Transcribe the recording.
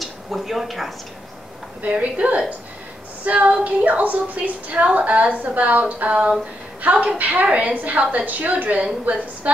With your task. Very good. So can you also please tell us about how can parents help their children with